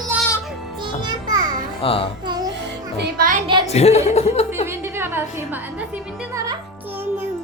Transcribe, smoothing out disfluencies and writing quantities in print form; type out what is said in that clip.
ആ. സിമാന്റെ സിമെന്റിന് പറ, സിമ എന്താ സിമെന്റ് പറ.